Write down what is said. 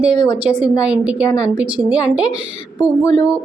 వచ్చేసిందా ఇంటికి అని అనిపించింది. అంటే పువ్వులు.